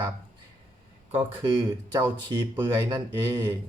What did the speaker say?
ก็คือเจ้าชีเปลือยนั่นเอง